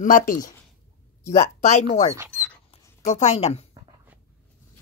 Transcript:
Muppy, you got 5 more. Go find them.